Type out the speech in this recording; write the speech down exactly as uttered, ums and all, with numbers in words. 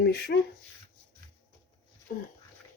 Мішу.